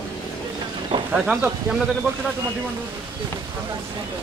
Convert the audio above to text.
হ্যাঁ শান্ত, কেমন জানি বলছিল তোমার ডিমান্ড।